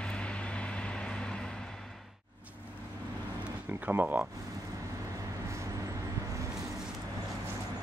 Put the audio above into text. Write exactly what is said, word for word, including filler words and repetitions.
Das ist eine Kamera.